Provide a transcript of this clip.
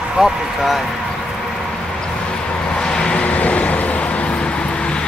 Coffee time.